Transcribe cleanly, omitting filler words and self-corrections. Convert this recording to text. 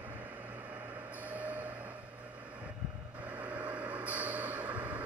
(no speech)